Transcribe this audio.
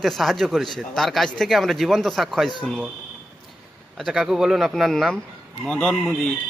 সাহায্য করেছে, তার কাছ থেকে আমরা জীবন্ত সাক্ষ্য আজ শুনবো। আচ্ছা কাকু, বলুন আপনার নাম? মদন মুদি।